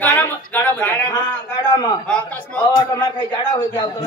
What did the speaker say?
गाडा, गाडा मध्ये. हा, गाडामा. हा, कसमा? हो, तुम्हाला काही जाडा होई गया.